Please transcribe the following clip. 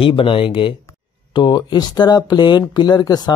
बनाएंगे। तो इस तरह प्लेन पिलर के साथ।